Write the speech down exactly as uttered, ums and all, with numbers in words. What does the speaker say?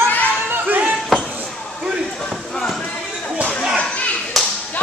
Three.